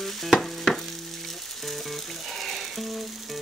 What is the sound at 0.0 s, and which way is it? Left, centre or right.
Frying, centre.